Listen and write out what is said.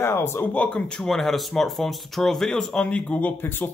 Gals, welcome to One How to Smartphones tutorial videos on the Google Pixel.